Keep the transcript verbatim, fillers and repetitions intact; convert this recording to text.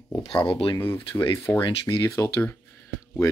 We'll probably move to a four inch media filter, which